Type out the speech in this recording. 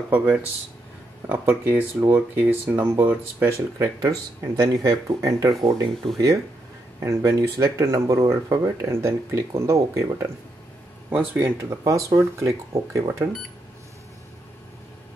Alphabets, uppercase, lowercase, numbers, special characters, and then you have to enter according to here. And when you select a number or alphabet, and then click on the OK button. Once we enter the password, click OK button.